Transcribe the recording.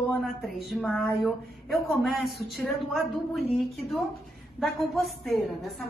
3 de maio. Eu começo tirando o adubo líquido da composteira, dessa